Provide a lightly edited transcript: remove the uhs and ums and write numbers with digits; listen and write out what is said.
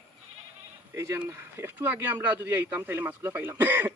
এই যে একটু আগে আমরা যদি আইতাম তাহলে মাছগুলো পাইলাম।